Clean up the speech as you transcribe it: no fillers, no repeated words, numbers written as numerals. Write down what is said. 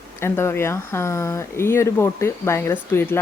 എന്താ പറയുക, ഈ ഒരു ബോട്ട് ഭയങ്കര സ്പീഡിലാണ്.